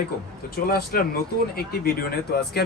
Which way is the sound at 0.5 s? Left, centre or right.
Left.